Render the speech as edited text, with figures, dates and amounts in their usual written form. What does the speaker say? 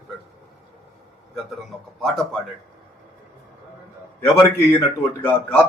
గద్దరన్న ఒక పాట పాడాడు. ఎవరికి ఈయనటువంటిగా.